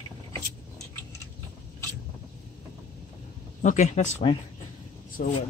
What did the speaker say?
Okay, that's fine. So what